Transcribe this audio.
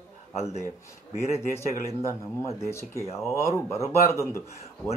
ಅಲ್ಲದೆ ಬೇರೆ ದೇಶಗಳಿಂದ ನಮ್ಮ ದೇಶಕ್ಕೆ ಯಾರೂ ಬರಬಾರ್ದೊಂದು.